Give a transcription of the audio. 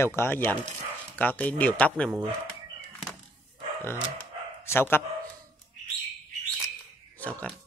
Đều có giảm, có cái điều tốc này mọi người. 6 cấp. 6 cấp.